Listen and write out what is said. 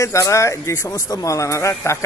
যারা যে সমস্ত মৌলানারা টাকা